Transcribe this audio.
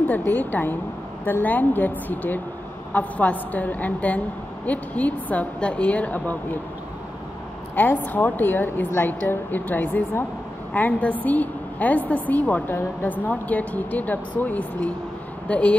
The daytime, the land gets heated up faster and then it heats up the air above it. As hot air is lighter, it rises up, and as the sea water does not get heated up so easily, the air